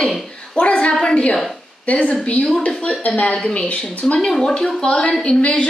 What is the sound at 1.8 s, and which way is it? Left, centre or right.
A woman's voice, left.